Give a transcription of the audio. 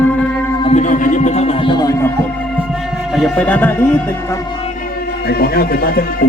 เอาพี่น้องขยับไปทางหน้าจักหน่อยครับผม ขยับไปด้านหน้านิดนึงครับ ให้กองยาวขึ้นมาเทิงปู